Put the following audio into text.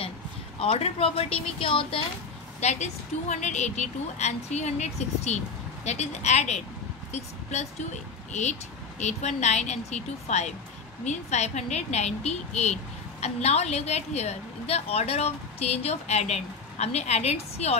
Order property में क्या होता है? That is 282 and 316, that is added 6 plus 2 8, 8 1 9 and 3 2 5 means 598. And now look at here the order of change of addend. हमने addends की।